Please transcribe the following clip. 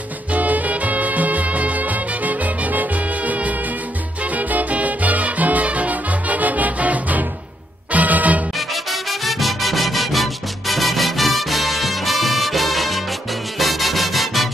(no speech)